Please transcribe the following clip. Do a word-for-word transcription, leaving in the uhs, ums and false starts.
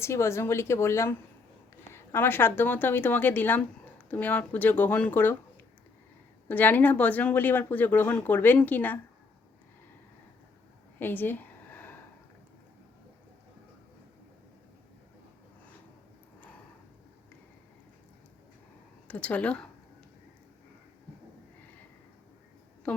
বজরংবলীকে বললাম, আমার সাধ্যমতো আমি তোমাকে দিলাম, তুমি আমার পুজো গ্রহণ করো। জানি না বজরংবলী আমার পুজো গ্রহণ করবেন কি না। এই যে তো চলো।